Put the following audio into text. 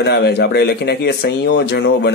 બનાવે છે. આપણે લખી નાખીએ સંયોજનો.